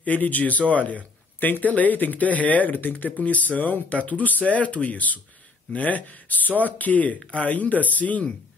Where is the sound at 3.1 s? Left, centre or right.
Left.